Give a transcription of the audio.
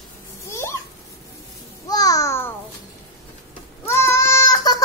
See? Wow. Wow.